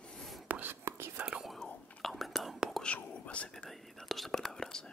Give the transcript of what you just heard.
Pues quizá el juego ha aumentado un poco su base de datos de palabras, ¿eh?